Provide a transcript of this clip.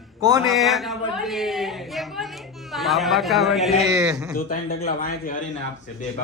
કોને? પાપા કા બર્થડે. તું ત્રણ ડગલા વાંયથી હરીને આપશે બે.